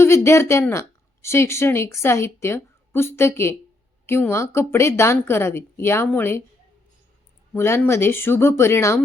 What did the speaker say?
विद्यार्थ्यांना शैक्षणिक साहित्य, पुस्तके किंवा कपडे दान करावीत. यामुळे मुलांमध्ये शुभ परिणाम.